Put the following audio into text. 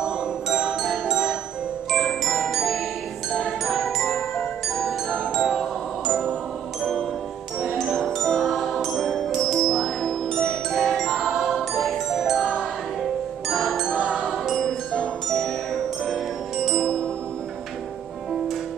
Ground and left, took my dreams and I took to the road. When a flower grows wild, it can always survive. Wildflowers don't care where they grow.